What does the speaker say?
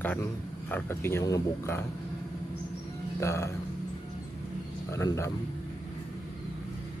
Kan kakinya ngebuka, kita rendam.